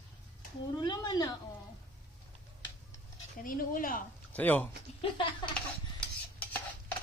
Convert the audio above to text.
Puro laman na, oh. Kanino ulo? Sa'yo.